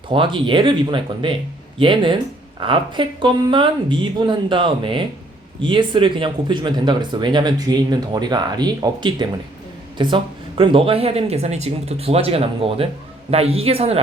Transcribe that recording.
더하기 얘를 미분할 건데 얘는 앞에 것만 미분한 다음에 2s를 그냥 곱해주면 된다 그랬어. 왜냐면 뒤에 있는 덩어리가 r이 없기 때문에. 됐어? 그럼 너가 해야 되는 계산이 지금부터 두 가지가 남은 거거든. 나 이 계산을.